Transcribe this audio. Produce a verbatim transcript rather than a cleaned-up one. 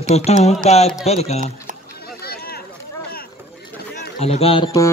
For two by Belica. Alagar to.